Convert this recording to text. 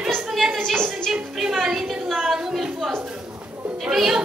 Nu spuneți aici să încep cu prima literă la numele vostru. Trebuie eu.